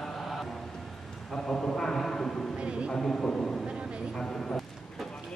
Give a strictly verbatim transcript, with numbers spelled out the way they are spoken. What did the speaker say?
ครับขอบคุณมากครับคุณ ไปไหนดิ คุณคน ไปทางไหนดิ ครับ.